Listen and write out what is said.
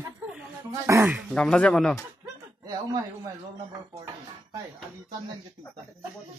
Gamla jep ano. Umai, umai, roll number 40. Hai, ali chan nan ke tu ta.